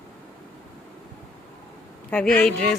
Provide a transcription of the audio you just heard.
ফাবিহা এই ড্রেস।